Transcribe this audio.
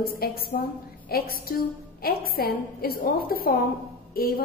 X1, x2, xn is of the form a1